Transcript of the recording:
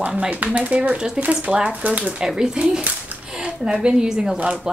One might be my favorite just because black goes with everything. And I've been using a lot of black.